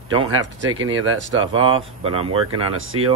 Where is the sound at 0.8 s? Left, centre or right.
Right.